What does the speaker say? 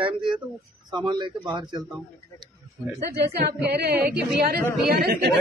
Time दिए तो सामान लेके बाहर चलता हूँ। सर, जैसे आप कह रहे हैं कि बीआरएस।